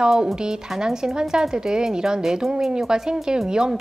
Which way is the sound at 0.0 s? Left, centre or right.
Right.